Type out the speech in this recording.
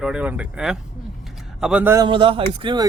പരിപാടികളുണ്ട്. അപ്പൊ എന്താ നമ്മളിതാ ഐസ്ക്രീം.